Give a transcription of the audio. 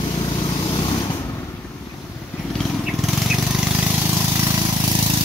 (no speech)